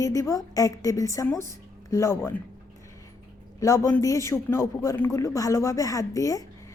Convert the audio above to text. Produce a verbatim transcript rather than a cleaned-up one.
দিয়ে দিব এক টেবিল চামচ লবণ। লবণ দিয়ে শুকনো উপকরণগুলো ভালোভাবে হাত দিয়ে।